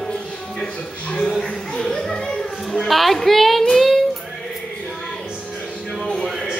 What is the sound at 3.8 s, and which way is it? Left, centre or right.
Child singing, centre.